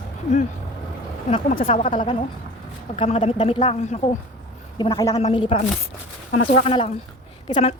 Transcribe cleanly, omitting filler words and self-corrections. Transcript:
Naku, magsasawa ka talaga, no? Pagka mga damit-damit lang, naku, hindi mo na kailangan mamili, promise. Mamasura ka na lang. Kaysa man,